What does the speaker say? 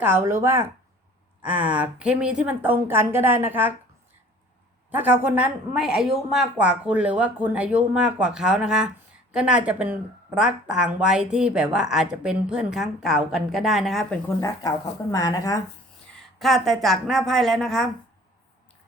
ก่าหรือว่า เคมีที่มันตรงกันก็ได้นะคะ ถ้าเขาคนนั้นไม่อายุมากกว่าคุณหรือว่าคุณอายุมากกว่าเขานะคะ ก็น่าจะเป็นรักต่างวัยที่แบบว่าอาจจะเป็นเพื่อนครั้งเก่ากันก็ได้นะคะ เป็นคนรักเก่าเขาขึ้นมานะคะ ค่ะแต่จากหน้าไพ่แล้วนะคะ